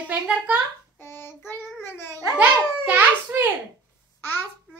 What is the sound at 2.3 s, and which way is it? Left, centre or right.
A child's voice, centre.